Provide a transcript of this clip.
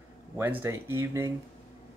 Wednesday evening.